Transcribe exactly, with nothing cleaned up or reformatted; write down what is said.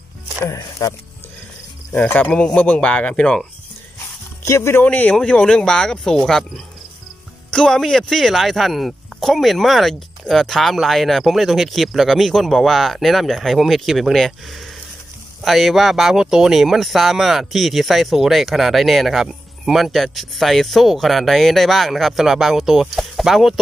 ครับ ครับมามาเบิ่งบากันพี่น้อง คลิปวิดีโอนี้ผมจะบอกเรื่องบากับโซ่ครับ คือว่ามี FC หลายท่านคอมเมนต์มาถามหลายนะผมเลยต้องเฮ็ดคลิปแล้วก็มีคนบอกว่าแนะนำอยากให้ผมเฮ็ดคลิปให้เบิ่งแหน่ ไอ้ว่าบาหัวโตนี่มันสามารถที่ที่ใส่โซ่ได้ขนาดใดแน่นะครับมันจะใส่โซ่ขนาดไหนได้บ้างนะครับสำหรับบาหัวโตบาหัวโต